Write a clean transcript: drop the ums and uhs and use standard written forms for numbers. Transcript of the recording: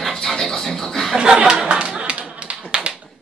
Napsal by kosem koka.